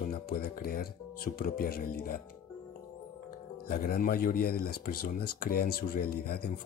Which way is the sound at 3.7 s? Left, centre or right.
Left.